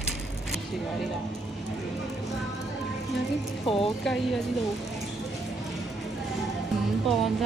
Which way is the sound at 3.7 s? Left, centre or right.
Centre.